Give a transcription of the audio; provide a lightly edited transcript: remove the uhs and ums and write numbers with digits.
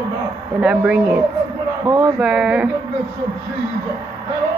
Then I bring it over.